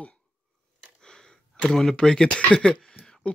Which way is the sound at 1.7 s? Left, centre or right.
Centre.